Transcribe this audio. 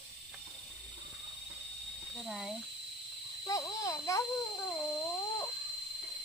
Đây này. Mẹ nhẹ đã đủ.